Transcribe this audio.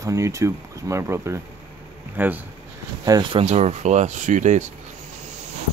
On YouTube because my brother has had his friends over for the last few days.